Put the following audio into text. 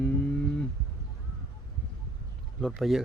ลดไปเยอะ